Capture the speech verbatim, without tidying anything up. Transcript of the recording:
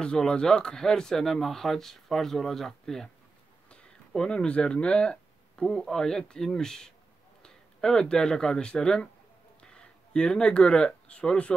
Olacak, her sene mi hac farz olacak diye. Onun üzerine bu ayet inmiş. Evet değerli kardeşlerim, yerine göre soru.